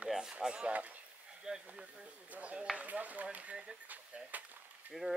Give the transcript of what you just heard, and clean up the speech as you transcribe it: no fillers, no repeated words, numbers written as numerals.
Yeah, I saw it. You guys were here first. We got a hole opened up. Go ahead and take it. Okay. Peter.